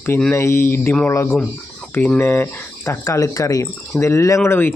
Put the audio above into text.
പിന്നെ ഈ ഇടിമുളകും പിന്നെ തക്കാളിക്കറിയും ഇതെല്ലാം കൂടെ.